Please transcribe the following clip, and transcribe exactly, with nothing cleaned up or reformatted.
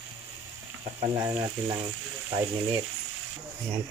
Takpan lang natin ng five minutes. Ayan.